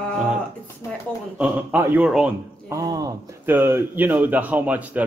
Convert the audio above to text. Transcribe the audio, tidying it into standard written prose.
It's my own. Your own. Yeah. Ah, the you know the how much the